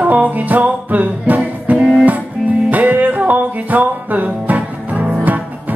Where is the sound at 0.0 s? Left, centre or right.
Right.